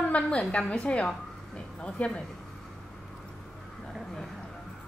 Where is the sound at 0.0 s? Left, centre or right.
Left.